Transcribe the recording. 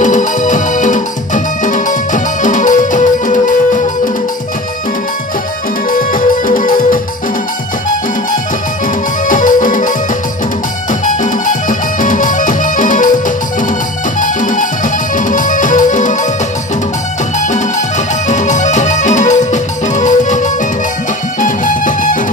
(no speech)